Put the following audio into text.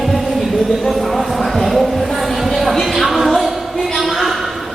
แค่หยิบมือเดียวก็สามารถสมานแผลพระองค์ท่านได้แล้วพะยะค่ะ รีบไปเอามาเลยรีบไปเอามา